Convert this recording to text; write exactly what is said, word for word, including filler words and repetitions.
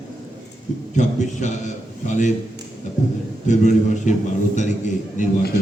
ছাব্বিশ সালের ফেব্রুয়ারি মাসের বারো তারিখে নির্বাচন।